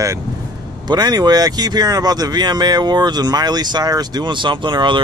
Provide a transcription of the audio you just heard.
But anyway, I keep hearing about the VMA Awards and Miley Cyrus doing something or other.